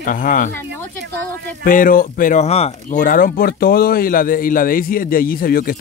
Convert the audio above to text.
Ajá. En la noche todo se Pero ajá, oraron por todos y la Daisy de allí se vio que